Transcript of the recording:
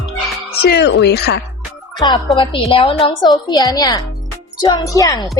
ชื่ออุ๋ยค่ะ ค่ะ ปกติแล้วน้องโซเฟียเนี่ย ช่วงเที่ยง